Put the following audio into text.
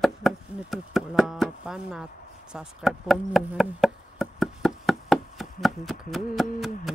Nws twg pom los pab nas subscribe pub nws hab. Nws khwv khwv.